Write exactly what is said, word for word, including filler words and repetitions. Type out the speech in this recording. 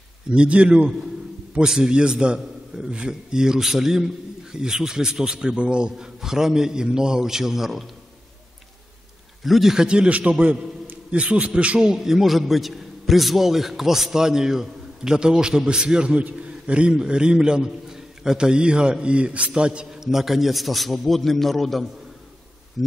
Неделю после въезда в Иерусалим Иисус Христос пребывал в храме и много учил народ. Люди хотели, чтобы Иисус пришел и, может быть, призвал их к восстанию для того, чтобы свергнуть Рим, римлян, это иго, и стать наконец-то свободным народом.